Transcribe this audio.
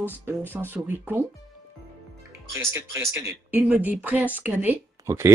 Sensoricon. Prêt à scanner. Il me dit prêt à scanner. Ok.